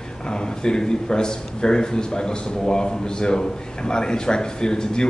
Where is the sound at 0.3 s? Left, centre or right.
Centre.